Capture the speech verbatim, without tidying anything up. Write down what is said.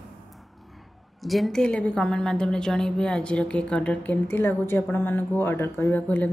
ଯେମିତି ହେଲେ ବି କମେଣ୍ଟ ମାଧ୍ୟମରେ ଜଣାଇବେ ଆଜିର କେକ୍ ଅର୍ଡ଼ର କେମିତି ଲାଗୁଛି ଆପଣମାନଙ୍କୁ। ଅର୍ଡ଼ର କରିବାକୁ ହେଲେ।